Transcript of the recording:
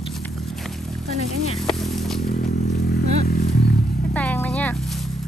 Coi này cả nhà. Cái tàn này nha.